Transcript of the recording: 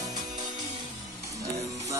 Đấy.